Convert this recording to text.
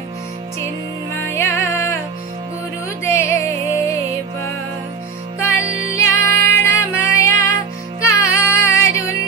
Chinmay Gurudev. कल्याणमय।